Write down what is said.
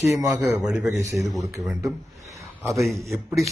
நிச்சயமாக வழிவகை செய்து கொடுக்க வேண்டும். அதை எப்படி